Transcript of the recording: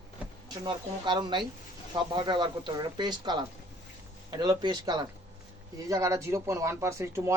নেওয়ার কোনো কারণ নাই, সবভাবে ব্যবহার করতে হবে। এটা পেস্ট কালার, এটা হলো পেস্ট কালার। এই জায়গাটা 0.1% একটু।